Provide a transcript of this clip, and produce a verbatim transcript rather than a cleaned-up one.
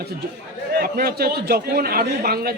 আচ্ছা, য- আপনারা হচ্ছে হচ্ছে যখন আরও বাংলা।